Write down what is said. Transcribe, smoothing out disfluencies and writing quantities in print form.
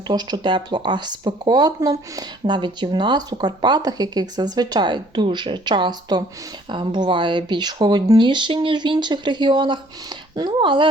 То, що тепло, а спекотно, навіть і в нас, у Карпатах, яких зазвичай дуже часто буває більш холодніше, ніж в інших регіонах. Ну, але